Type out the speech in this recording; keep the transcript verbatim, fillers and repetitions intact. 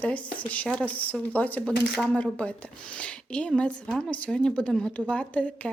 Десь ще раз в влозі будемо з вами робити. І ми з вами сьогодні будемо готувати.